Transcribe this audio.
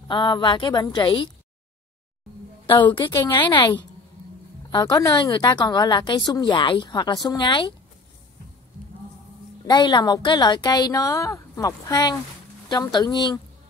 Và cái bệnh trĩ từ cái cây ngái này. Có nơi người ta còn gọi là cây sung dại hoặc là sung ngái. Đây là một cái loại cây nó mọc hoang trong tự nhiên.